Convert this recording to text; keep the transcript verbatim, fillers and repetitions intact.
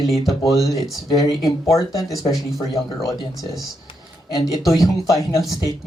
Relatable. It's very important, especially for younger audiences. And ito yung final statement.